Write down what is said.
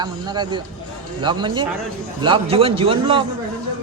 काय म्हणणार आहे ते? ब्लॉग म्हणजे ब्लॉग, जीवन जीवन ब्लॉग.